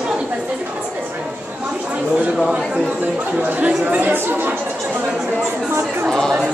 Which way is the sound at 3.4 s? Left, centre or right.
Right.